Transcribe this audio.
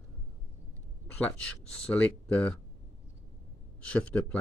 Clutch selector shifter plate.